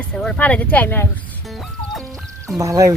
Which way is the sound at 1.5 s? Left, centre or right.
Centre.